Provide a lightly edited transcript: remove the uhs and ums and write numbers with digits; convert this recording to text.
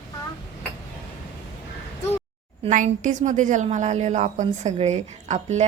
90sमध्ये जन्माला आलेलो आपण सगळे आपल्या.